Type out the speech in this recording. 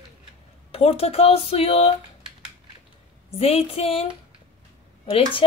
Portakal suyu, zeytin, reçel.